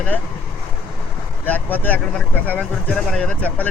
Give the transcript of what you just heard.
లేకపోతే అక్కడ మనకి ప్రసాదం గురించి మనం ఏదైనా చెప్పాలి.